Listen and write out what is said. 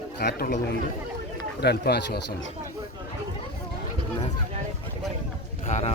കാറ്റുള്ളത് കൊണ്ട് ഒരല്പം ആശ്വാസമുണ്ട്. പിന്നെ ധാരാളം.